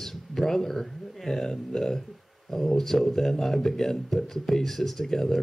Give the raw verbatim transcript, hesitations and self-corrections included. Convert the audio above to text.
Brother. Yeah. And uh, oh, so then I began to put the pieces together.